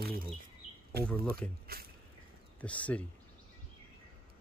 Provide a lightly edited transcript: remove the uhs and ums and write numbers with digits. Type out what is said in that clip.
Honolulu, overlooking the city.